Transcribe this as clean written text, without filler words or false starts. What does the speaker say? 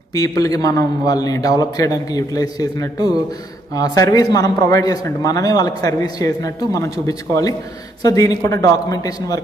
పీపుల్కి మనం వాళ్ళని డెవలప్ చేయడానికి యూటిలైజ్ చేసినట్టు, సర్వీస్ మనం ప్రొవైడ్ చేసినట్టు, మనమే వాళ్ళకి సర్వీస్ చేసినట్టు మనం చూపించుకోవాలి. సో దీనికి కూడా డాక్యుమెంటేషన్ వర్క్.